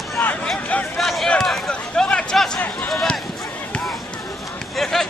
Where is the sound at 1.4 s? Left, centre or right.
Centre.